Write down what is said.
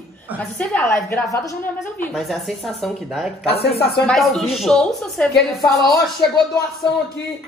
Mas se você vê a live gravada, já não é mais ao vivo. Mas a sensação que dá é que tá ao vivo. A sensação é que tá ao vivo. Mas do show, se você Que ele fala, ó, chegou doação aqui.